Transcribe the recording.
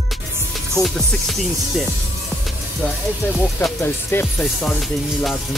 It's called the 16 Steps. So as they walked up those steps, they started their new lives in